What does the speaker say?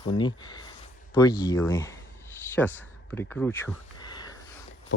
Вони поїли. Зараз прикручу.